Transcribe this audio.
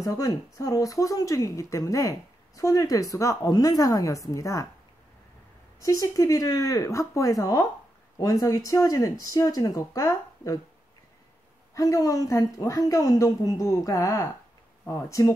원석은 서로 소송 중이기 때문에 손을 댈 수가 없는 상황이었습니다. CCTV를 확보해서 원석이 치워지는 것과 환경운동본부가 지목.